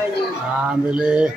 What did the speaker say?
Ándele.